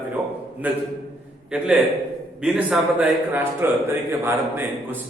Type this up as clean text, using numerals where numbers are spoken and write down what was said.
કર્યો નથી. એટલે બિન સાંપ્રદાયિક રાષ્ટ્ર તરીકે ભારતને ઘોષિત.